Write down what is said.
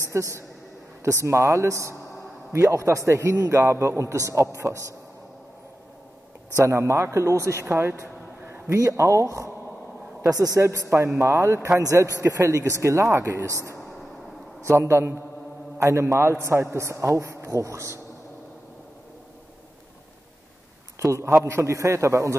Festes, des Mahles, wie auch das der Hingabe und des Opfers, seiner Makellosigkeit, wie auch, dass es selbst beim Mahl kein selbstgefälliges Gelage ist, sondern eine Mahlzeit des Aufbruchs. So haben schon die Väter bei unserer